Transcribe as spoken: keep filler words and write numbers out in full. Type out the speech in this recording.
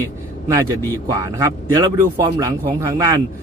น่าจะดีกว่านะครับ เดี๋ยวเราไปดูฟอร์มหลังของทางด้าน